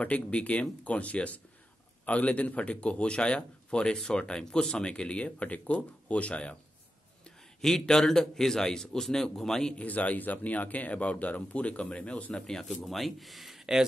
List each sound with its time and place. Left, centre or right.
0.0 s speech: left; by 4.8 s centre
4.8 s speech: left
7.2 s a man's voice: centre
9.8 s speech: left
12.4 s a man's voice: centre
12.8 s speech: centre